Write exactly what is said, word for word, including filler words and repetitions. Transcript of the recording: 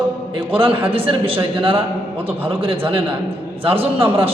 এই কোরআন হাদিসের বিষয় তেনারা অত ভালো করে জানে না, যার জন্য আমরা।